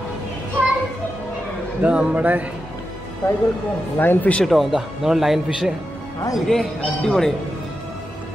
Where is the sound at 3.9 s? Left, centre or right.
Left.